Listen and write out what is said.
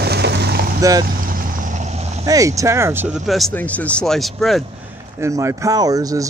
That, hey, tariffs are the best thing since sliced bread, and my powers as